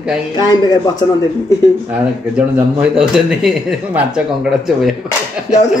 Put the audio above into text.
କାହିଁକି? କାହିଁ ବେକାର ବଚନ ଦେବି। କେତେ ଜଣ ଜନ୍ମ ହେଇଥାଉଛନ୍ତି ମାଛ କଙ୍କଡ଼ା ଚୋବେଇବା। ଯାଉଛନ୍ତି।